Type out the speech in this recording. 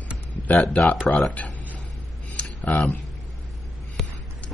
That dot product.